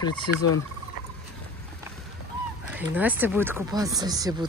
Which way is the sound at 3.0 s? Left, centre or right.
Centre.